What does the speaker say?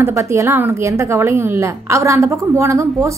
பத்தியெல்லாம் அவனுக்கு எந்த கவலையும் இல்ல. அவர் அந்த பக்கம் போனதும் போஸ்ட்